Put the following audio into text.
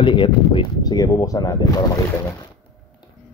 Maliit. Wait, sige, bubuksan natin para makita nyo.